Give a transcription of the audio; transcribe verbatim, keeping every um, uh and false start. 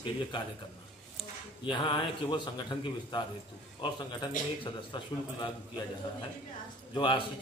के लिए कार्य करना। यहाँ आए केवल संगठन के विस्तार हेतु और संगठन में एक सदस्यता शुल्क लागू किया जा रहा है जो आज से।